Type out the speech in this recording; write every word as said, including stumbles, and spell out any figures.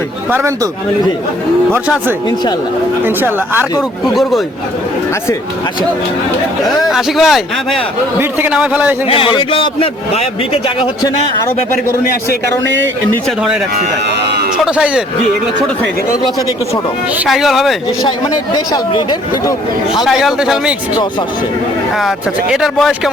পারবেন তো? ভরসা আছে? ইনশাআল্লাহ। ইনশাআল্লাহ। আর গরু গরু কই? আছে, আসেন। আশিক ভাই। হ্যাঁ ভাইয়া। বিট থেকে নামায় ফেলা হয়েছেন কেন বলেন? হ্যাঁ, এগুলো আপনার ভাইয়া বিটে জায়গা হচ্ছে না, আরো ব্যাপারী গরু নিয়ে আসছে, এই কারণে নিচে ধরে রাখছি তাই। ছোট সাইজের? জি, এগুলো ছোট সাইজের, ওগুলোর সাথে একটু ছোট। শাহিওয়াল হবে? জি, সাই- মানে দেশাল ব্রিডের একটু হালকা শাহিওয়াল দেশাল mix? Cross আসছে। আচ্ছা আচ্ছা, এটার বয়স কেমন?